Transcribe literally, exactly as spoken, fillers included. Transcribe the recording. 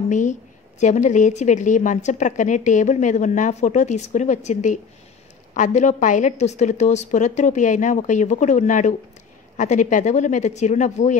Mummy. Jamuna లేచి వెళ్ళి మంచం ప్రక్కనే టేబుల్ మీద ఉన్న ఫోటో తీసుకుని వచ్చింది. అందులో పైలట్ దుస్తులతో స్ఫురద్రూపి అయిన ఒక యువకుడు ఉన్నాడు. అతని పెదవుల మీద చిరునవ్వు.